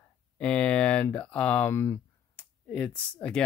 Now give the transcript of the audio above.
And it's, again,